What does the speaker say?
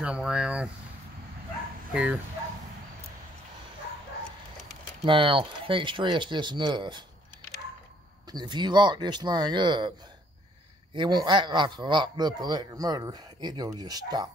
Come around here. Now, I can't stress this enough. If you lock this thing up, it won't act like a locked up electric motor. It'll just stop.